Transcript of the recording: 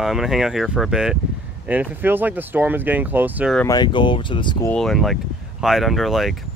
I'm gonna hang out here for a bit. And if it feels like the storm is getting closer, I might go over to the school and like hide under like